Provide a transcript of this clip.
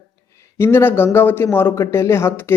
ಇಂದಿನ ಗಂಗಾವತಿ ಮಾರುಕಟ್ಟೆಯಲ್ಲಿ 10 ಕೆ.